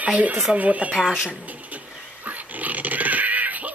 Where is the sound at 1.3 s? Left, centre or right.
Right.